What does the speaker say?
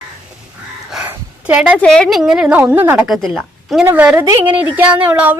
ചേട്ടാ, ചേട്ടൻ ഇങ്ങനെ ഇരുന്നാ ഒന്നും നടക്കത്തില്ല. ഇങ്ങനെ വെറുതെ ഇങ്ങനെ ഇരിക്കാന്നേ ഉള്ളൂ.